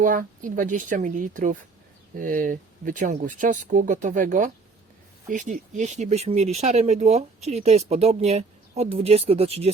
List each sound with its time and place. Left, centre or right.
0.0 s speech: right